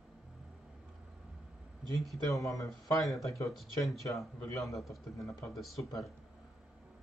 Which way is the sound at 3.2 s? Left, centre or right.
Left.